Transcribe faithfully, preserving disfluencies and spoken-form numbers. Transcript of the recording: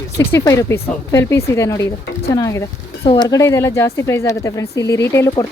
Sixty five rupees twelve piece ಇದೆ ನೋಡಿ ಇದು ಚೆನ್ನಾಗಿದೆ ಸೊ ಹೊರಗಡೆ ಇದೆಲ್ಲ ಜಾಸ್ತಿ ಪ್ರೈಸ್ ಆಗುತ್ತೆ ಫ್ರೆಂಡ್ಸ್ ಇಲ್ಲಿ ರಿಟೇಲು ಕೊಡ್ತಾರೆ.